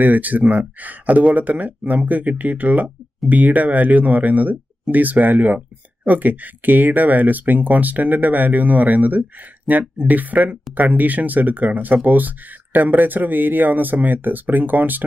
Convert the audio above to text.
വെച്ചിരുന്നതാണ്. അതുപോലെ തന്നെ നമുക്ക് കിട്ടിയിട്ടുള്ള ബിയുടെ വാല്യൂ എന്ന് പറയുന്നത് these value ആണ്. ഓക്കെ, കെയുടെ വാല്യൂ, സ്പ്രിംഗ് കോൺസ്റ്റന്റിന്റെ വാല്യൂ എന്ന് പറയുന്നത് ഞാൻ ഡിഫറെൻറ്റ് കണ്ടീഷൻസ് എടുക്കുകയാണ്. Suppose temperature vary ആവുന്ന സമയത്ത് സ്പ്രിംഗ് കോൺസ്റ്റന്റ്